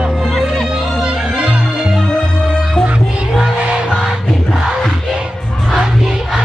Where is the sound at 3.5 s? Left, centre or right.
Right.